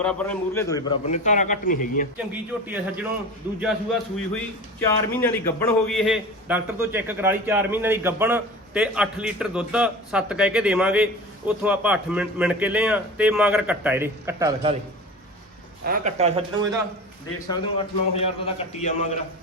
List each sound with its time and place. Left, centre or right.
0.0 s a man's voice: centre
1.0 s a man's voice: left
2.1 s a man's voice: centre
15.9 s speech: right
17.5 s a man's voice: centre